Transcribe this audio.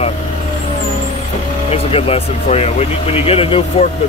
Here's a good lesson for you. When you get a new fork that